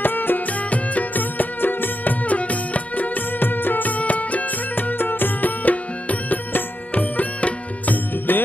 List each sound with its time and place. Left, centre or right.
0.0 s music: left